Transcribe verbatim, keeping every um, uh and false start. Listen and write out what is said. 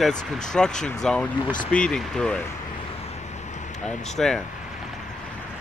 Says construction zone, you were speeding through it. I understand.